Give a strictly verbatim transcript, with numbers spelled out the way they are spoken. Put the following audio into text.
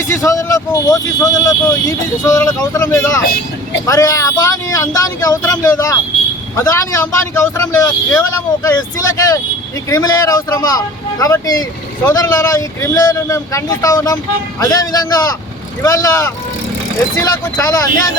BC సోదరులకు, OC సోదరులకు, EBC సోదరులకు అవసరం లేదా? మరి అబాని అందానికి అవసరం లేదా? అదాని అంబానికి అవసరం లేదా? కేవలం ఒక ఎస్సీలకే ఈ క్రిమిలేయర్ అవసరమా? కాబట్టి సోదరులారా, ఈ క్రిమిలేయర్ మేము ఖండిస్తూ ఉన్నాం. అదేవిధంగా ఇవాళ ఎస్సీలకు చాలా అన్యాయం.